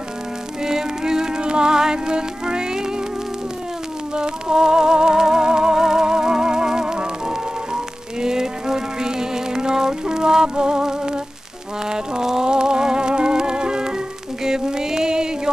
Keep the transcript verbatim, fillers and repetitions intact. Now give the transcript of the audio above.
If you'd like the spring in the fall, it would be no trouble at all. Give me your